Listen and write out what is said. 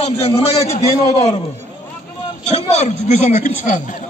Nimagaki denovdori bu. Kim bor Nizomga kim chiqadi?